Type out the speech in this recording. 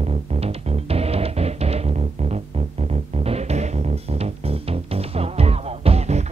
(no speech)